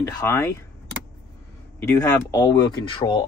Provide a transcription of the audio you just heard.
High. You do have all-wheel control